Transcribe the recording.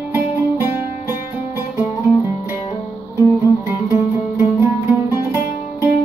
(no speech)